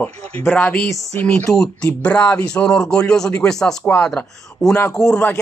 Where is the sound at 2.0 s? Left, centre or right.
Centre.